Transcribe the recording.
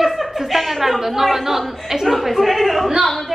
Se está agarrando, no, no, eso no puede ser. No, no te